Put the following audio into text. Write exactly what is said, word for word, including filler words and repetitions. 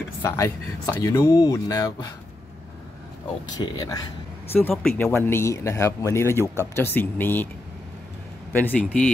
สายสายอยู่นู่นนะครับ โอเคนะ ซึ่ง topic ในวันนี้นะครับ วันนี้เราอยู่กับเจ้าสิ่งนี้ เป็นสิ่งที่